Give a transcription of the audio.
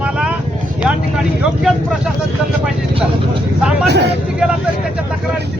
मला या ठिकाणी योग्यच प्रशासन चाललं पाहिजे. तिथं सामान्य व्यक्ती गेला तरी त्याच्या तक्रारीची.